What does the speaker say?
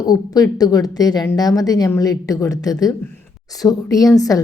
ഉപ്പ് ഇട്ട് കൊടുത്ത് രണ്ടാമത് നമ്മൾ ഇട്ട് കൊടുത്തത് സോഡിയം.